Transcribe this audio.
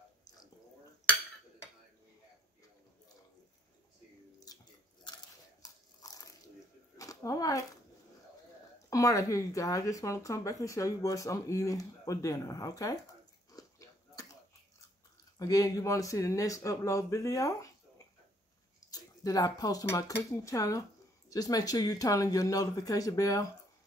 All right. I'm out of here, you guys. I just want to come back and show you what I'm eating for dinner, okay? Again, you want to see the next upload video that I post to my cooking channel, just make sure you turn on your notification bell.